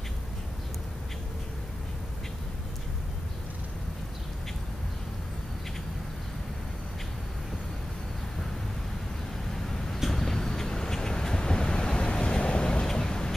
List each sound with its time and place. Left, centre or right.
10.0 s vehicle: centre